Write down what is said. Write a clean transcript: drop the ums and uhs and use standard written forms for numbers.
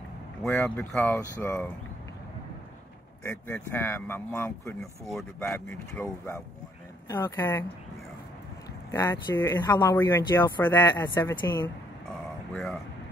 Well, because at that time my mom couldn't afford to buy me the clothes I wanted. Okay. Yeah. Got you. And how long were you in jail for that at 17? Well,